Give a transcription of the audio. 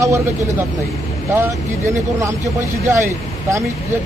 वर्ग केले जात नाही का, की जेणेकरून आमचे पैसे जे आहे तर आम्ही जे